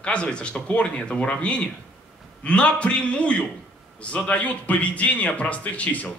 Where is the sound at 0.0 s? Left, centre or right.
Left.